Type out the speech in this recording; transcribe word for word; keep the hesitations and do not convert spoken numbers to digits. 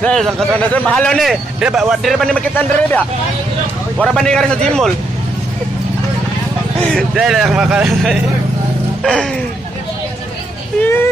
Sir, ang kasana sir, mahalo ni. Dire ba, dire ba ni makita dire ba? Wala ba ni kari sa Gmall? Dahil lang maka.